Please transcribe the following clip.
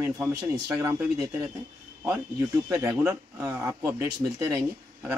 Information Instagram पे भी देते रहते हैं और यूट्यूब पे रेगुलर आपको अपडेट्स मिलते रहेंगे। अगर